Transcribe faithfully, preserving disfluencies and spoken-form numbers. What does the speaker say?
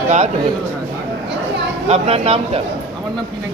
কাজ হচ্ছে। আপনার নামটা? আমার নাম পিনাকি।